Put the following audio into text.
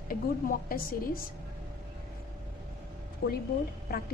A good mock test series, Oliveboard, practice.